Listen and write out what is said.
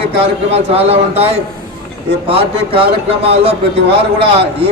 కార్యక్రమాలు చాలా ఉంటాయి. ఈ పార్టీ కార్యక్రమాల్లో ప్రతి వారు కూడా ఈ